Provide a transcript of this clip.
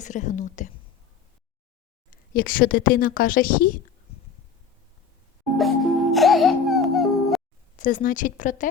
Зригнути. Якщо дитина каже "хі", це значить про те,